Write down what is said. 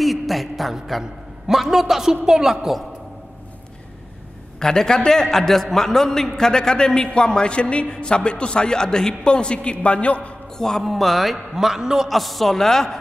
ที่แตกต่างกัน Makno tok supo belako. Kade-kade ado makno ni, kade-kade มีความหมายเช่นนี้ Sebab tu sayo ado hipung sikit banyok ความหมาย makno as-salah.